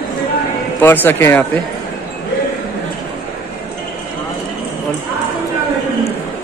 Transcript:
Purse रखे हैं यहाँ पे। और।